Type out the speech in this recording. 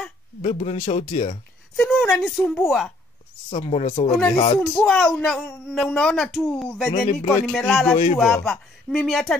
Babe, unanishautia? Si ni wewe unanisumbua. Sasa mbona sasa unanihurt? Unanisumbua, unaona tu venye niko Unani break ego nimelala tu hivyo. hapa. Mimi hata.